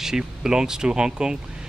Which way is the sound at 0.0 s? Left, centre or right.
Centre.